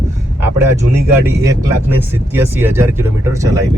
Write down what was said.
આપણે આ જૂની ગાડી 1,87,000 કિલોમીટર ચલાવી.